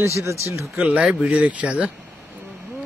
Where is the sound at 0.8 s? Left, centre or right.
Centre.